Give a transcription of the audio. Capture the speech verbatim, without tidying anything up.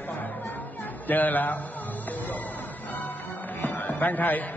เจอแล้ว แตงไทย。